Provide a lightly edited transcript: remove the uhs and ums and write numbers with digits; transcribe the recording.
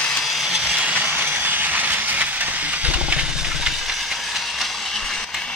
(no speech)